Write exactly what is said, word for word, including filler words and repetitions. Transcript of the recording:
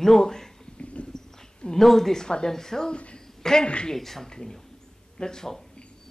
Know, know this for themselves, can create something new. That's all.